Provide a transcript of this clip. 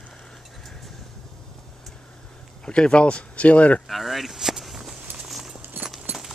Okay, fellas. See you later. Alrighty.